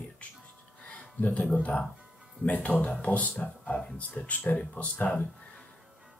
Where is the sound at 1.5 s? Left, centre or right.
Left.